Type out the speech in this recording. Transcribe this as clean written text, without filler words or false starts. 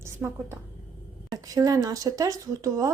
Смакота. Так, філе наше теж зготувало.